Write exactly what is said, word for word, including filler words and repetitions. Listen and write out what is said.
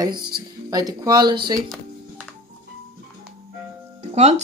By the quality, the quantity.